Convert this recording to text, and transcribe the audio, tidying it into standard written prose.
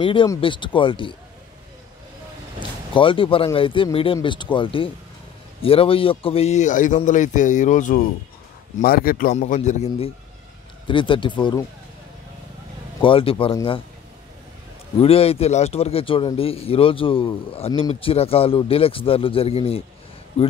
Medium best quality, quality పరంగా అయితే medium best quality 21,500 అయితే ఈరోజు మార్కెట్లో అమ్మకం జరిగింది. 334 క్వాలిటీ పరంగా. వీడియో అయితే లాస్ట్ వరకే చూడండి. ఈరోజు అన్ని మిర్చి రకాలు డీలక్స్ ధరలు జరిగినాయి.